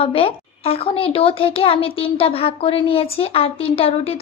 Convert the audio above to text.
হবে। এখন এই ডো থেকে আমি তিনটা ভাগ করে নিয়েছি আর তিনটা রুটি।